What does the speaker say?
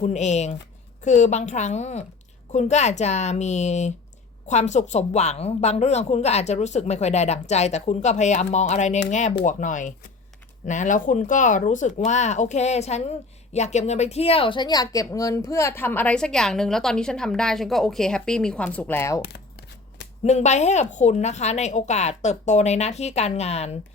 คุณเองคือบางครั้งคุณก็อาจจะมีความสุขสมหวัง บางเรื่องคุณก็อาจจะรู้สึกไม่ค่อยได้ดั่งใจ แต่คุณก็พยายามมองอะไรในแง่บวกหน่อยนะแล้วคุณก็รู้สึกว่าโอเค ฉันอยากเก็บเงินไปเที่ยว ฉันอยากเก็บเงินเพื่อทำอะไรสักอย่างหนึ่งแล้วตอนนี้ฉันทำได้ ฉันก็โอเค happy มีความสุขแล้วหนึ่งใบให้กับคุณนะคะ ในโอกาสเติบโตในหน้าที่การงาน